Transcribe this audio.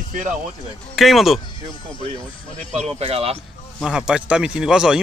Feira ontem, velho. Quem mandou? Eu comprei ontem, mandei pra Lua pegar lá. Mas rapaz, tu tá mentindo igual zoinho.